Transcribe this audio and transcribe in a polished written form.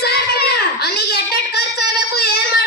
ಅವನಿಗೆ ಎಟ್ಟೆಟ್ ಖರ್ಚಾಗಬೇಕು, ಏನ್?